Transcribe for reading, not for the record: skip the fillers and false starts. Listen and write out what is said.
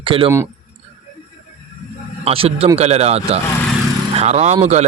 ഒരിക്കലും അശുദ്ധം കലരാത്ത, ഹറാമ്.